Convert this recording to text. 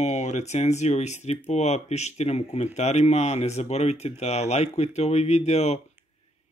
Recenziju ovih stripova, pišite nam u komentarima, ne zaboravite da lajkujete ovaj video.